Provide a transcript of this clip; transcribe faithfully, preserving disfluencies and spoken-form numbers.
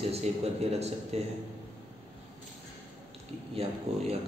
इसे सेव करके रख सकते हैं, या आपको या।